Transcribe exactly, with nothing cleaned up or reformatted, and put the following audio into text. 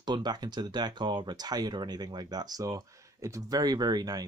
Spun back into the deck or retired or anything like that. So it's very, very nice.